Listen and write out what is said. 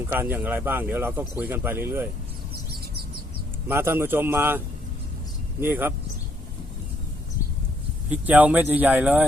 การอย่างไรบ้าง เดี๋ยวเราก็คุยกันไปเรื่อยๆ มาท่านผู้ชมมา นี่ครับ พริกแจวเม็ดใหญ่ๆเลย